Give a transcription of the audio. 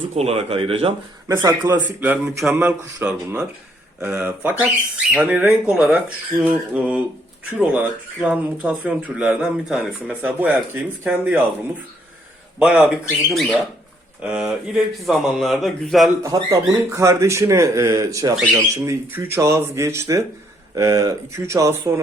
Olarak ayıracağım. Mesela klasikler mükemmel kuşlar bunlar. Fakat hani renk olarak şu tür olarak tutulan mutasyon türlerden bir tanesi. Mesela bu erkeğimiz kendi yavrumuz. Bayağı bir kızgın da. İleriki zamanlarda güzel, hatta bunun kardeşini şey yapacağım. Şimdi 2-3 ağız geçti. 2-3 ağız sonra.